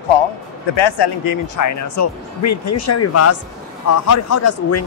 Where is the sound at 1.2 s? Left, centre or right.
Left.